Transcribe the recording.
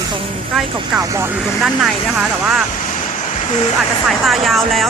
ตรงใกล้เก่าๆเบาะอยู่ตรงด้านในนะคะ แต่ว่า คืออาจจะสายตายาวแล้ว